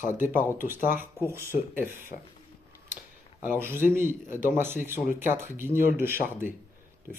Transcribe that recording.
Départ Autostar, course F. Alors je vous ai mis dans ma sélection le 4 Guignol de Chardet de